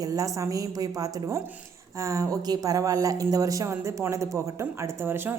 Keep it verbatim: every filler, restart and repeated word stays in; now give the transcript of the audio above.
எல்லா சாமியையும் போய் பார்த்துடுவோம். ஓகே, பரவாயில்ல, இந்த வருஷம் வந்து போனது போகட்டும், அடுத்த வருஷம்.